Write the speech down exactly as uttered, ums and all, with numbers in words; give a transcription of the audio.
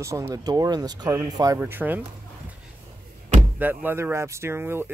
Along the door and this carbon fiber trim. That leather wrapped steering wheel.